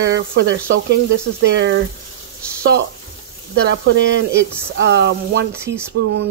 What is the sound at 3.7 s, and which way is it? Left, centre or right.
Speech, right.